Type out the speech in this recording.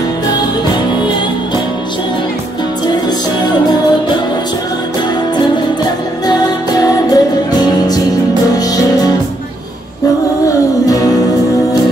都远远望着，这些我都做得到，但那个人已经不是我。